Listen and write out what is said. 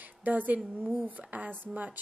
doesn't move as much.